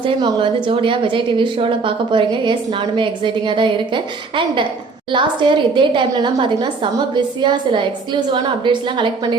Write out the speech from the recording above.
Time அவங்கள வந்து ஜோடியாக விஜய் டிவி ஷோவில் பார்க்க போகிறீங்க. எஸ், நானுமே எக்ஸைட்டிங்காக தான் இருக்கேன். And last year இதே டைம்லலாம் பார்த்தீங்கன்னா செம்ம பிஸியாக சில எக்ஸ்க்ளூசிவான அப்டேட்ஸ்லாம் கலெக்ட் பண்ணி.